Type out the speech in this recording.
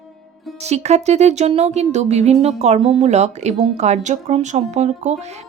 শিক্ষার্থীদের জন্যও কিন্তু বিভিন্ন কর্মমূলক এবং কার্যক্রম সম্পর্ক।